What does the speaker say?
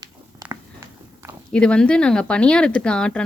இது வந்து நாங்கள் பணியாரத்துக்கு ஆட்டுற.